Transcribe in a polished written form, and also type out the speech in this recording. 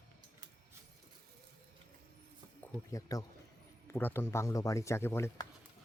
খুবই একটা পুরাতন বাংলো বাড়ি যাকে বলে।